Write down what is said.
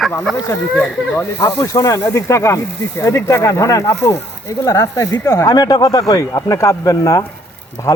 ভালোবাসা দিছে আর কি, ললিপপ। আপু শোনেন, এদিক তাকান, এদিক তাকান, শোনেন আপু, এগুলো রাস্তায় দিতে হয়। আমি একটা কথা কই, আপনি কাঁদবেন না। ভালো।